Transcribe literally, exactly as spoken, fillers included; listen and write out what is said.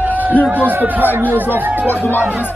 Here goes the pioneers of Bardhaman.